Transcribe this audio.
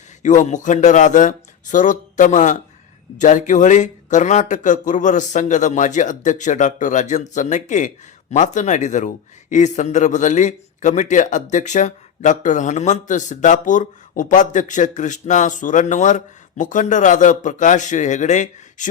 ಯುವ ಮುಖಂಡರಾದ ಸರ್ವೋತ್ತಮ ಜಾರಕಿಹೊಳಿ, ಕರ್ನಾಟಕ ಕುರುಬರ ಸಂಘದ ಮಾಜಿ ಅಧ್ಯಕ್ಷ ಡಾಕ್ಟರ್ ರಾಜೇಂದ್ರ ಸನ್ನಕ್ಕಿ ಮಾತನಾಡಿದರು. ಈ ಸಂದರ್ಭದಲ್ಲಿ ಕಮಿಟಿಯ ಅಧ್ಯಕ್ಷ ಡಾಕ್ಟರ್ ಹನುಮಂತ ಸಿದ್ದಾಪುರ್, ಉಪಾಧ್ಯಕ್ಷ ಕೃಷ್ಣ ಸೂರಣ್ಣವರ್, ಮುಖಂಡರಾದ ಪ್ರಕಾಶ್ ಹೆಗಡೆ.